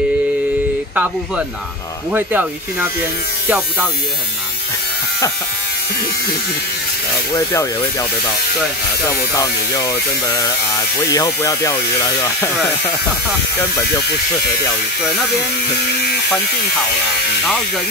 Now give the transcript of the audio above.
大部分啦，不会钓鱼去那边钓不到鱼也很难。不会钓也会钓得到。对，钓不到你就真的啊，以后不要钓鱼了，是吧？对，根本就不适合钓鱼。对，那边环境好啦，然后人。